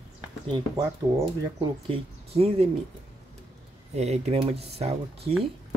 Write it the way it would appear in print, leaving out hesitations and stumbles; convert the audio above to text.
Tem 4 ovos, já coloquei 15 gramas de sal aqui.